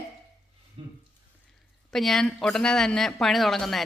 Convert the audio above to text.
അപ്പം ഞാൻ ഉടനെ തന്നെ പണി തുടങ്ങുന്നതായിരിക്കും.